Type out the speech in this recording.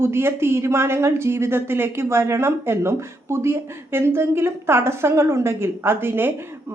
പുതിയ തീരുമാനങ്ങൾ ജീവിതത്തിലേക്ക് വരണം എന്നും പുതിയ എന്തെങ്കിലും തടസ്സങ്ങളുണ്ടെങ്കിൽ അതിനെ